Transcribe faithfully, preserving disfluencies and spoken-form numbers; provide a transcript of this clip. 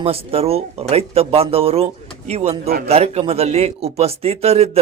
ಗ್ರಾಮಸ್ಥರು, ರೈತ ಬಾಂಧವರು ಈ ಒಂದು ಕಾರ್ಯಕ್ರಮದಲ್ಲಿ ಉಪಸ್ಥಿತರಿದ್ದರು.